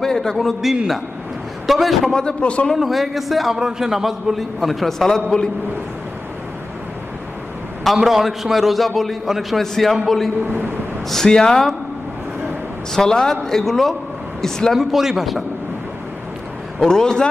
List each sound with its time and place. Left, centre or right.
0.0 s a sound: centre
0.4 s a man's voice: centre
2.1 s a man's voice: centre
2.7 s a man's voice: centre
7.8 s a man's voice: centre
12.9 s a man's voice: centre
14.8 s speech: centre
16.8 s a man's voice: centre